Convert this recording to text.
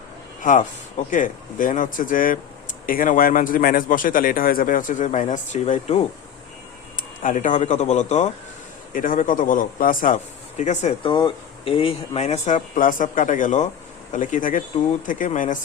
Half. ওকে, দেন হচ্ছে যে এখানে ওয়াইয়ের মান যদি মাইনাস বসে, তাহলে এটা হয়ে যাবে হচ্ছে যে -3/2। আর এটা হবে কত বলো তো? এটা হবে কত বলো? প্লাস হাফ, ঠিক আছে? তো এই minus half plus half কাটা গেল, তাহলে কি থাকে? টু থেকে মাইনাস।